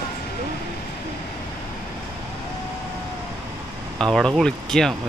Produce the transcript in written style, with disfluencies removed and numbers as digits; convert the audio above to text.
അവിടെ കുളിക്കാം.